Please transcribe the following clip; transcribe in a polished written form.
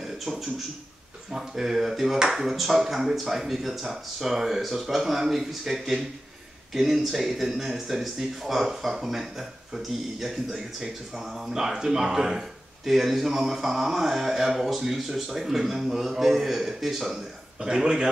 2000. Og det var 12 kampe i træk, vi ikke havde tabt. Så spørgsmålet er, om ikke vi skal genindtage den statistik fra på mandag, fordi jeg gider ikke at tabe til Fremad Amager. Nej, det magter jeg ikke. Det er ligesom om, at Fremad Amager er vores lille søster, ikke? På en eller anden måde. Det er sådan, det er. Og det må det gerne.